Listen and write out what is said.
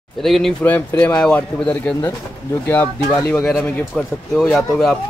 ये देखिए new frame आया आरती बाजार के अंदर, जो कि आप दिवाली वगैरह में गिफ्ट कर सकते हो, या तो आप।